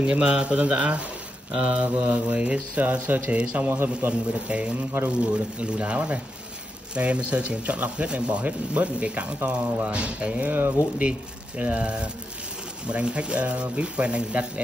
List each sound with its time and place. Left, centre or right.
0.0 s speech: right
3.3 s a man's voice: right
4.1 s speech: right